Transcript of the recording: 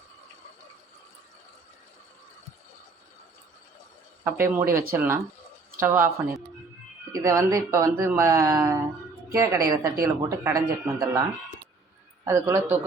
அப்படியே மூடி வச்சிடலாம். ஸ்டவ் ஆஃப் பண்ணி இதை வந்து இப்போ வந்து கீரை கடையிற சட்டியில் போட்டு கடைஞ்சிட்டு வந்துடலாம். அதுக்குள்ளே தொக்கு.